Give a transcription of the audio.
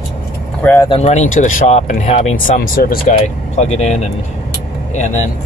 Rather than running to the shop and having some service guy plug it in and then